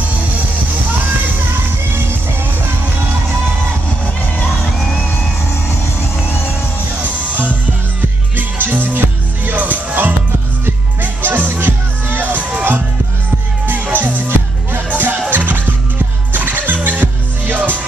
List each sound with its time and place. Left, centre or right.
8.4 s music: right
13.9 s music: right